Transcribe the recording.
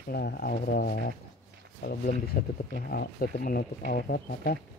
Lah aurat. Kalau belum bisa tutup menutup aurat, maka